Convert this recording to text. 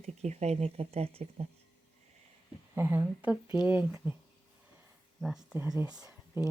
Такий файний котечик наш. Ага, ну то пенькний наш тигрис.